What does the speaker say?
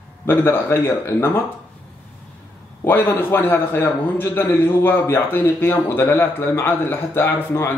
بقدر أغير النمط. وأيضا اخواني هذا خيار مهم جدا اللي هو بيعطيني قيم ودلالات للمعادن لحتى اعرف نوع.